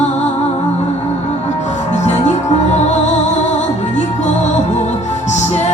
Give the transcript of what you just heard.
Я ніколи нікого ще.